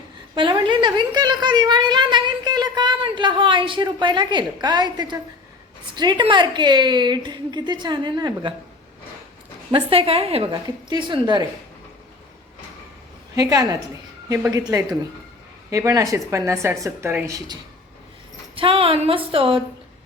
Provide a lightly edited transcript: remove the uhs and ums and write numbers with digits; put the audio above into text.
मला म्हटले, नवीन केलं का दिवाळीला, नवीन केलं का? म्हटलं हो, 80 रुपयाला केलं. काय त्याच्यात स्ट्रीट मार्केट किती छान आहे ना. हे बघा, मस्त आहे. काय हे बघा, किती सुंदर आहे. हे कानातले, हे बघितलंय तुम्ही. हे पण असेच 50, 60, 70, 80चे. छान मस्त.